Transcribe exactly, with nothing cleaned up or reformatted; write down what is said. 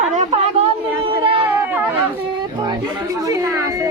পাগলি রে পাগলি।